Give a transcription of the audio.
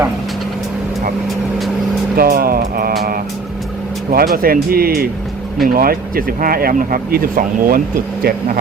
ครับ ก็100%ที่ 175 แอมป์นะครับ 22 โวลต์จุด7นะครั